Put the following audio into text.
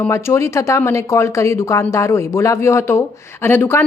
ચોરી થતાં મને કોલ કરી દુકાનદારોએ બોલાવ્યો હતો અને દુકાન.